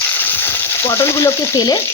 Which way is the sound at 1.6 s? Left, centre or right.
Left.